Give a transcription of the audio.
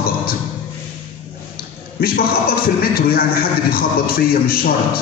مش بخبط في المترو، يعني حد بيخبط فيا مش شرط.